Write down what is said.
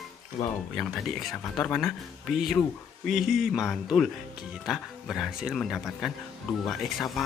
Wow, yang tadi eksavator warna biru. Wih, mantul. Kita berhasil mendapatkan dua eksavator.